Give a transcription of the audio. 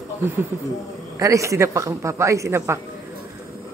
Aray, sinapak ang papa. Ay, sinapak.